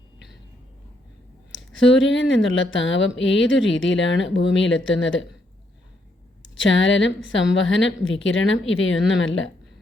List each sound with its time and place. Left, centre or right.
1.5 s a woman's voice: left
6.6 s a woman's voice: left